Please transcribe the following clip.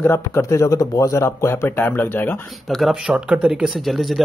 अगर आप करते जाओगे तो बहुत ज़्यादा आपको यहाँ पे टाइम लग जाएगा। तो अगर आप शॉर्टकट तरीके से जल्दी जल्दी।